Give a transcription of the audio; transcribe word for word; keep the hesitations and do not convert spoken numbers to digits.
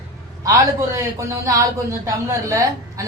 ஆளுக்கு ஒரு கொஞ்சம் கொஞ்சம், ஆளுக்கு கொஞ்சம் டம்ளர்ல. அந்த.